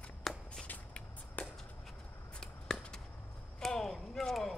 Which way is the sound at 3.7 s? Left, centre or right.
Centre.